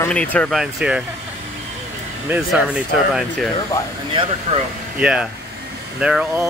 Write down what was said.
Harmony Turbine's here. Ms. Harmony Turbine's here. And the other crew. Yeah. They're all